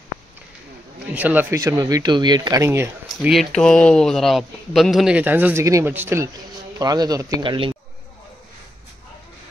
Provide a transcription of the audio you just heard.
इंशाल्लाह फ्यूचर में V2 V8 काटेंगे। V8 तो ज़रा बंद होने के चांसेस दिख रही हैं, बट स्टिल पुराने तो रत्ती काट लेंगे।